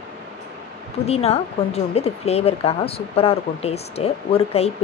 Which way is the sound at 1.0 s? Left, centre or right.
Left.